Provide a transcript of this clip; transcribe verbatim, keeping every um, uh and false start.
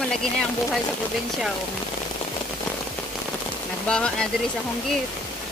Lagi na ang buhay sa probinsya. Oh. Nagbaha na diri sa akong gate.